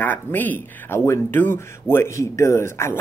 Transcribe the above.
Not me. I wouldn't do what he does. I